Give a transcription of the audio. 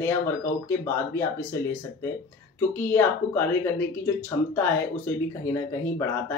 या वर्कआउट के बाद भी आप इसे ले सकते हैं, क्योंकि ये आपको कार्य करने की जो क्षमता है उसे भी कहीं ना कहीं बढ़ाता है।